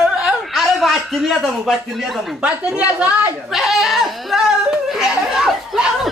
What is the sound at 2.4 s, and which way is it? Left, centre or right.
Speech, centre.